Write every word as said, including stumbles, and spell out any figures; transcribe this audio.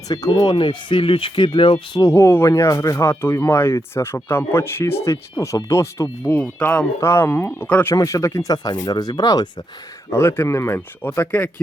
Циклони, всі лючки для обслуговування агрегату і маються, щоб там почистити, ну, щоб доступ був там, там. Ну, коротше, ми ще до кінця самі не розібралися, але тим не менш. Отаке.